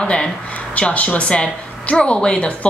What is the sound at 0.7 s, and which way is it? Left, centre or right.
A woman's voice, left.